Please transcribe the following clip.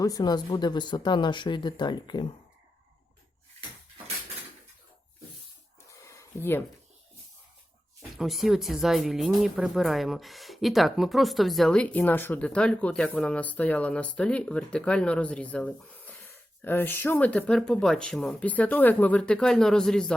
Ось у нас буде висота нашої детальки. Є. Усі оці зайві лінії прибираємо. І так, ми просто взяли і нашу детальку, от як вона в нас стояла на столі, вертикально розрізали. Що ми тепер побачимо? Після того, як ми вертикально розрізали,